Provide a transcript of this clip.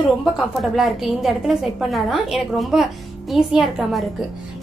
ரொம்ப கம்ஃபர்டபுளாக இருக்குது. இந்த இடத்துல செட் பண்ணாதான் எனக்கு ரொம்ப ஈஸியாக இருக்கிற மாதிரி இருக்குது.